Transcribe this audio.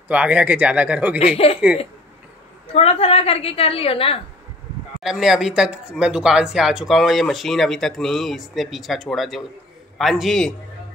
तो आगे आके ज़्यादा करोगे। थोड़ा थोड़ा करके कर लियो ना। मैडम ने अभी तक, मैं दुकान से आ चुका हूँ, ये मशीन अभी तक नहीं इसने पीछा छोड़ा जो। हाँ जी।